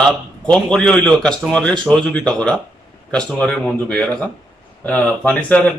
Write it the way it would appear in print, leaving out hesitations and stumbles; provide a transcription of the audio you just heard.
লাভ কম করিয়া হইলেও কাস্টমারের সহযোগিতা করা, কাস্টমারের মন জুগাইয়া রাখা। ফার্নিচার।